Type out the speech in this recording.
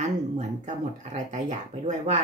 เหมือนกับหมดอะไรตายอยากไปด้วยว่า